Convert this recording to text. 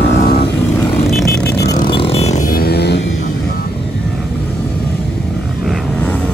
(no speech)